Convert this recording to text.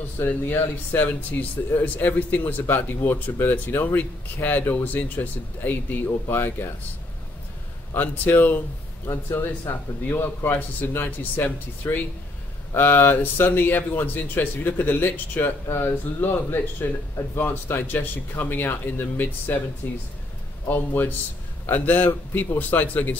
That in the early 70s, everything was about dewaterability. No one really cared or was interested in AD or biogas until this happened, the oil crisis of 1973. Suddenly everyone's interested. If you look at the literature, there's a lot of literature in advanced digestion coming out in the mid-70s onwards, and there people were starting to look in.